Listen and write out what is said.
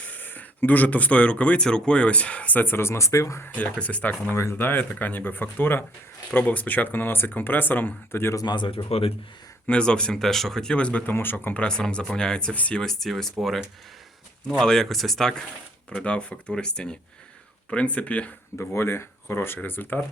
Дуже товстої рукавиці, рукою ось все це розмастив. Якось ось так воно виглядає, така ніби фактура. Пробував спочатку наносити компресором, тоді розмазувати виходить не зовсім те, що хотілося би, тому що компресором заповняються всі ось ці ось пори. Ну, але якось ось так придав фактури стіні. В принципі, доволі хороший результат.